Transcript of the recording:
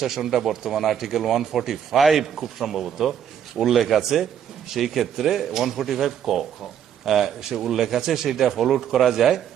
সেশনটা বর্তমান আর্টিকেল 145 খুব সম্ভবত উল্লেখ আছে, সেই ক্ষেত্রে 145 ক সে উল্লেখ আছে, সেটা ফলো করা যায়।